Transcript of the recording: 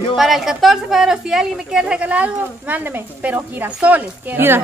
Para el 14 de febrero, si alguien me quiere regalar algo, mándeme. Pero girasoles. Quiero.